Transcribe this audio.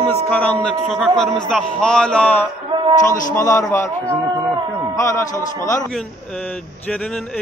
Karanlık, sokaklarımızda hala çalışmalar var. Ezandan sonra başlayalım mı? Hala çalışmalar. Bugün Ceren'in